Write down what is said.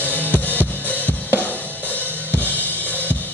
(no speech)